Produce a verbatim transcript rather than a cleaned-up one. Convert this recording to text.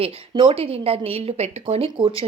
నోటి నిండా నీళ్లు పెట్టుకొని కూర్చొని.